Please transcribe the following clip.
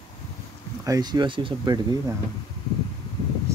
ICU वाईसीयू सब बैठ गई यहाँ।